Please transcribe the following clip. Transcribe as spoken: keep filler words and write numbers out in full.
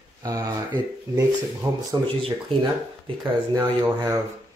Uh, it makes it so much easier to clean up because now you'll have